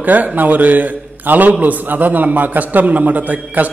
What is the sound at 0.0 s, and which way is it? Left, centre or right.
A man's voice, right.